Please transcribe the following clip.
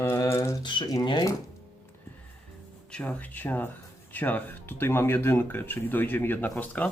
3 i mniej. Ciach, ciach, ciach. Tutaj mam jedynkę, czyli dojdzie mi jedna kostka.